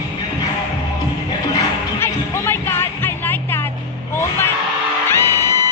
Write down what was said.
Ay, oh my God, I like that. Oh my.